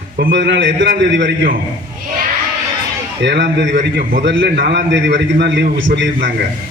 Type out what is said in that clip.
9 நாள் எத்தனாம் தேதி வரைக்கும்? 7ஆம் தேதி வரைக்கும். முதல்ல 4ஆம் தேதி வரைக்கும் தான் லீவு சொல்லியிருந்தாங்க.